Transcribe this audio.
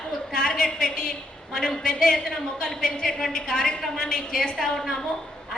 Target పెట్టి మనం పెద్ద ఎత్తున మొక్కలు పెంచేటువంటి కార్యక్రమాన్ని చేస్తా ఉన్నాము.